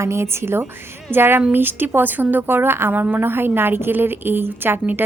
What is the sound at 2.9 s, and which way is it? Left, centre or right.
A woman's voice, right.